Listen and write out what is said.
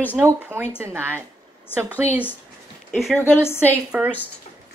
There's no point in that. So please, if you're gonna say first,